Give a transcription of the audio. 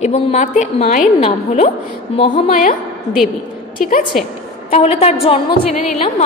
এবং মায়ের নাম হলো মহামায়া দেবী। ঠিক আছে, তাহলে তার জন্ম জেনে নিলাম।